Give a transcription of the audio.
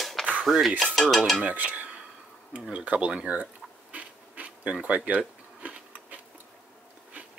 Pretty thoroughly mixed. There's a couple in here that didn't quite get it.